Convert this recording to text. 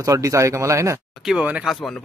चड्डी चाहिएको मलाई होइन। के भयो भने खास भन्नु।